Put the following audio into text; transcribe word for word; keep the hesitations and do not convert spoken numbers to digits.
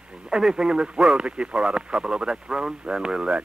Anything in this world to keep her out of trouble over that throne. Then relax.